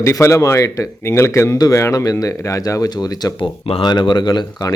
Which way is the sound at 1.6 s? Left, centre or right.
Left.